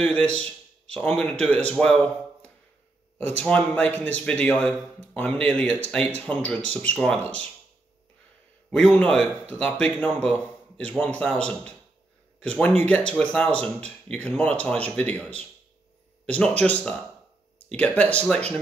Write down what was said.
Do this, so I'm going to do it as well. At the time of making this video, I'm nearly at 800 subscribers. We all know that that big number is 1,000, because when you get to 1,000, you can monetize your videos. It's not just that. You get better selection of